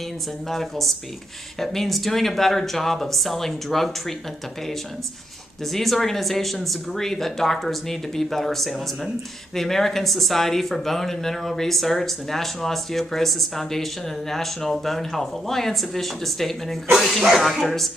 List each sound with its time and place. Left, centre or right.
0.5 s speech: centre
5.7 s speech: centre